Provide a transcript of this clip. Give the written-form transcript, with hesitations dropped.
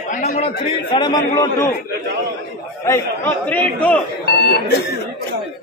Annamkulam 3, Sadaimankulam 2. 3-2.